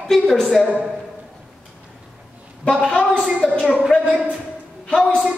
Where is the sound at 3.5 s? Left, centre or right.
Left.